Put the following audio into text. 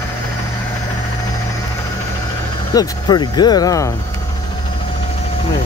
Looks pretty good, huh?